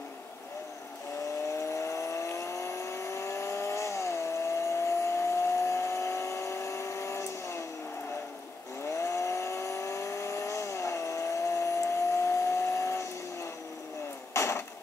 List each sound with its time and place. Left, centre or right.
1.7 s vehicle: left
8.9 s vehicle: left
14.3 s a sound: left